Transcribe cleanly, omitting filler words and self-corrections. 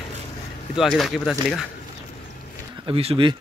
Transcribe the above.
ये तो आगे जाके पता चलेगा। अभी सुबह।